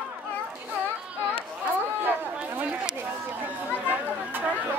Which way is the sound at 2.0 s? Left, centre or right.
Right.